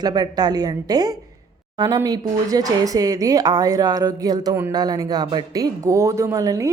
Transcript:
ఎట్లా పెట్టాలి అంటే, మనం ఈ పూజ చేసేది ఆయురారోగ్యాలతో ఉండాలని కాబట్టి గోధుమలని.